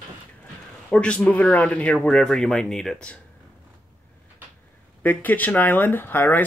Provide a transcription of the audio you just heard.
Or just move it around in here wherever you might need it. Big kitchen island, high-rise.